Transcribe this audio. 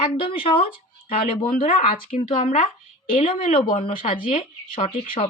একদমই সহজ। তাহলে বন্ধুরা, আজ কিন্তু আমরা এলোমেলো বর্ণ সাজিয়ে সঠিক।